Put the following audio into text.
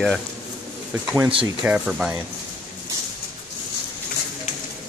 The Quincy Coppermine.